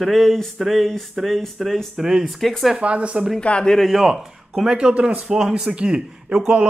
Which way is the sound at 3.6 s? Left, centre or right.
Centre.